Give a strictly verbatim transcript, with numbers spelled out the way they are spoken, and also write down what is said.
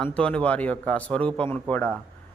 అంతోని వారి యొక్క స్వరూపమును కూడా.